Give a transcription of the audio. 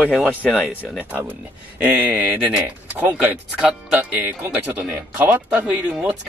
変はしてないですよね、多分ね。でね、今回使った、今回ちょっとね、変わったフィルムを使